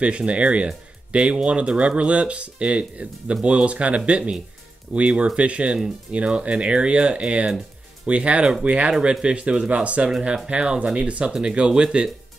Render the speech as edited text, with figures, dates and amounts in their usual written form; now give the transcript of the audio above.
Fish in the area. Day one of the Rubberlips, the boils kind of bit me. We were fishing, you know, an area, and we had a redfish that was about 7.5 pounds. I needed something to go with it.